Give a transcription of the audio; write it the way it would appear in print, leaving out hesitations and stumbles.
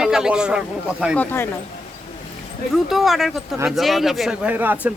বলার আর কোনো কথাই নেই। কথাই নাই, দ্রুত অর্ডার করতে হবে আর যারা যেই নেবেন। ব্যবসায়িক ভাইরা আছেন।